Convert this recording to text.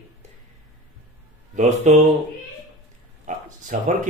दोस्तों, सफ़र की।